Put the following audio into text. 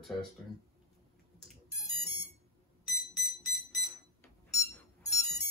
Testing.